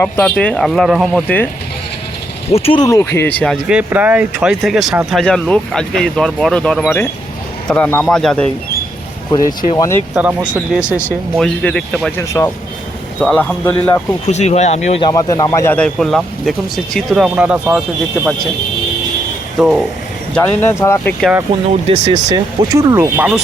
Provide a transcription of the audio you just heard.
সপ্তাহে আল্লাহ রহমতে প্রচুর লোক হয়েছে। আজকে প্রায় 6 থেকে 7 হাজার লোক আজকে এই বড় দরবারে তারা নামাজ আদায় করেছে। অনেক তারা মুসল্লি এসেছে, মসজিদে দেখতে পাচ্ছেন সব। তো আলহামদুলিল্লাহ খুব খুশি ভাই, আমিও জামাতে নামাজ আদায় করলাম। দেখুন সে চিত্র আপনারা সরাসরি দেখতে পাচ্ছেন। তো জানি না তারা কারা কোন উদ্দেশ্যে এসছে, প্রচুর লোক মানুষ।